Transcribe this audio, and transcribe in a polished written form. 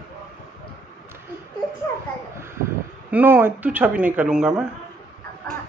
No, इतू अच्छा भी नहीं करूँगा मैं।